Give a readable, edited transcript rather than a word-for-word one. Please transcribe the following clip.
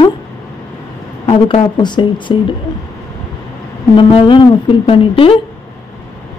அதுக்கு opposite side இந்த மாதிரி தான் நம்ம ஃபில் பண்ணிவிட்டு.